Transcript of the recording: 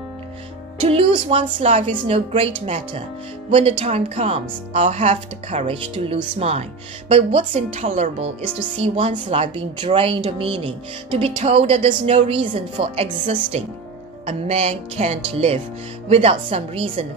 To lose one's life is no great matter. When the time comes, I'll have the courage to lose mine. But what's intolerable is to see one's life being drained of meaning, to be told that there's no reason for existing. A man can't live without some reason.